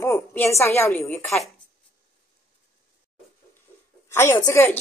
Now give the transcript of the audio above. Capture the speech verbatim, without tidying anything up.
部边上要留一开，还有这个。